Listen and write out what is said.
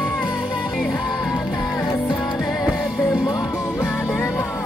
離されても。